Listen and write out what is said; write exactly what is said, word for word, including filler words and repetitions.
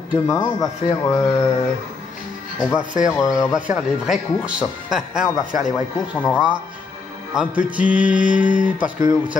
Demain, on va faire, euh, on va faire, euh, on va faire les vraies courses. On va faire les vraies courses. On aura un petit, parce que vous savez.